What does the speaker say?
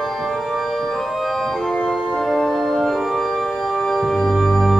(no speech)